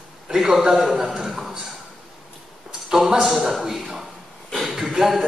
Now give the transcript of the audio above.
Ricordate un'altra cosa. Tommaso d'Aquino, il più grande